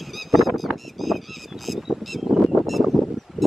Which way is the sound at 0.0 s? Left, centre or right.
Centre.